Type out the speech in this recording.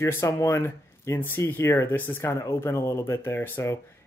If you're someone, you can see here, this is kind of open a little bit there. So